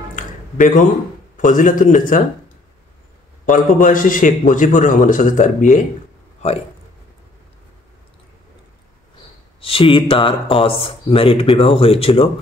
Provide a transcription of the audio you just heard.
বেগম ফজিলাতুন্নেছা অল্প বয়সে শেখ মুজিবুর রহমানের সাথে তার বিয়ে হয়। শি তার ওয়াজ ম্যারিড বিবাহ হয়েছিল।